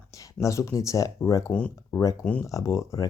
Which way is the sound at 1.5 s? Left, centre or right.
Centre.